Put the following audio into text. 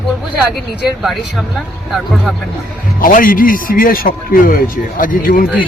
বলবো যে আগে নিজের বাড়ি সামলান, তারপর ভাববেন বাংলা। আবার ইডি সিবিআই সক্রিয় হয়েছে আজ জীবন কি।